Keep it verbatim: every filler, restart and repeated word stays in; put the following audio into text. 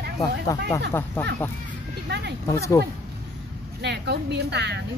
តោះតោះតោះតោះតោះតោះ តិចបានហើយ Let's go. ណែកូនបៀមតា។